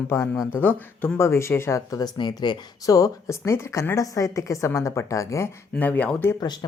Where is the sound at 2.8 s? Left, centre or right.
Left.